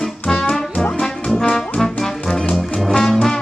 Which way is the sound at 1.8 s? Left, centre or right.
Centre.